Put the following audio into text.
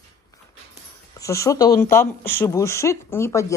Что-то он там шебуршит не по.